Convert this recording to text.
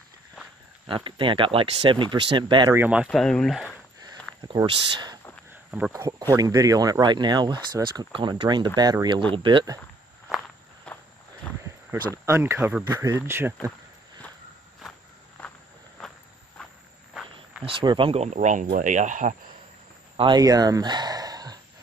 I think I got like 70% battery on my phone. Of course, I'm recording video on it right now, so that's going to drain the battery a little bit. There's an uncovered bridge. I swear, if I'm going the wrong way, I